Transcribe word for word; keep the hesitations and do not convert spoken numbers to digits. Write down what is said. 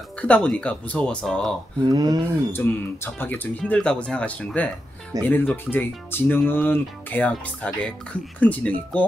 크다 보니까 무서워서 음. 좀 접하기 좀 힘들다고 생각하시는데 네. 얘네들도 굉장히 지능은 개와 비슷하게 큰, 큰 지능이 있고.